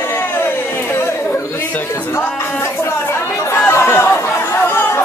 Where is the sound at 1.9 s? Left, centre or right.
Left.